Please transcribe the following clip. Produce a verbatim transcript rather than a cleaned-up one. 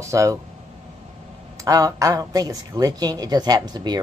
Also, I don't, I don't think it's glitching. It just happens to be a